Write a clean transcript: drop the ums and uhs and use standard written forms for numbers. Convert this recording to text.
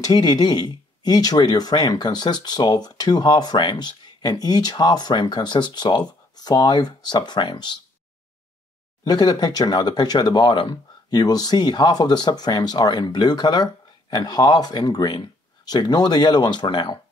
TDD, each radio frame consists of two half frames, and each half frame consists of five subframes. Look at the picture now, the picture at the bottom. You will see half of the subframes are in blue color and half in green. So ignore the yellow ones for now.